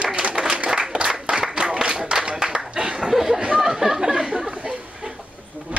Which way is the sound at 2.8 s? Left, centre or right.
Centre.